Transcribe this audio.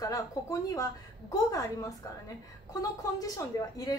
から、ここには5がありますからね。このコンディションでは入れ